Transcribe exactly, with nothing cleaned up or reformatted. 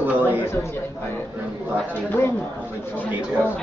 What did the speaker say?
Lily, Lottie, When? Like Naples.